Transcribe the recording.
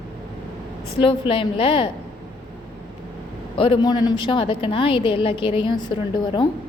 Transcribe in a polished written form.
Slow ஃப்ளேமில் ஒரு 3 நிமிஷம் வதக்குனா இது எல்லா கீரையும் சுருண்டு வரும்.